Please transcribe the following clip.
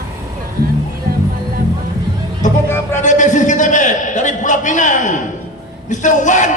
Tepukan berada basis kita, Bek, dari Pulau Pinang, Mr. Wan.